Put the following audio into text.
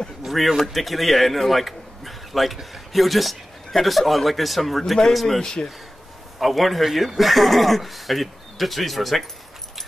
Real ridiculous, yeah, and like he'll just oh, like there's some ridiculous move. Shit. I won't hurt you. If you ditch these for a sec.